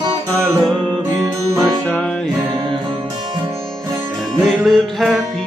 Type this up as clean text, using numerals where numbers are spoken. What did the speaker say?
I love you, my Cheyenne. And they lived happy.